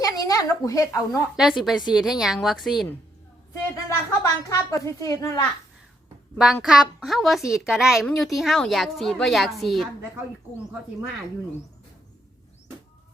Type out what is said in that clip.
เฮียนอีแน่นแล้วกูเฮ็ดเอาเนาะ แล้วสิไปฉีดให้หยังวัคซีน ฉีดนั่นล่ะเขาบังคับก็สิฉีดนั่นล่ะ บังคับเฮาบ่ฉีดก็ได้ มันอยู่ที่เฮาอยากฉีดบ่อยากฉีด แต่เขาอีกลุ่มเขาสิมาอยู่นี่